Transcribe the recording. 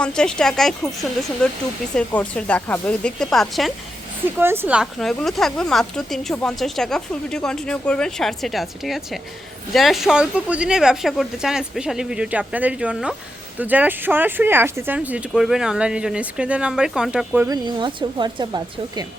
50 টাকায় খুব সুন্দর সুন্দর টু পিসের কোর্সের দেখাবো। দেখতে পাচ্ছেন সিকোয়েন্স লাখনো, এগুলো থাকবে মাত্র 350 টাকা। Full video continue করবেন, শার্ট সেট আছে, ঠিক আছে। যারা স্বল্প পুঁজি নিয়ে ব্যবসা করতে চান, স্পেশালি ভিডিওটি আপনাদের জন্য। তো যারা সরাসরি আসতে চান ভিজিট করবেন, অনলাইনের জন্য স্ক্রিনের নাম্বারে কন্ট্যাক্ট করবেন, ইমো আছে, হোয়াটসঅ্যাপ আছে, ওকে।